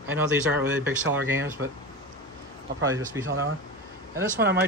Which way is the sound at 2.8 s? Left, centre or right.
Centre.